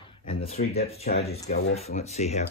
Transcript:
And the 3 depth charges go off, and let's see how